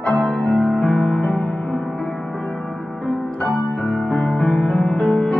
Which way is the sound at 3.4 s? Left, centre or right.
Left.